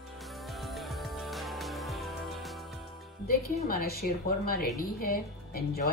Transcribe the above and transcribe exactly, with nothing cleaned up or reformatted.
देखिए हमारा शीर खुरमा रेडी है। एंजॉय।